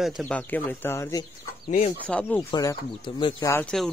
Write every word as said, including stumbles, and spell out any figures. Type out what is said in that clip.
थे, बाकी हमने तार दी नहीं, हम सब ऊपर है कबूतर मेरे ख्याल से।